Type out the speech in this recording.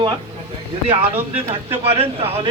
যদি আনন্দে থাকতে পারেন তাহলে।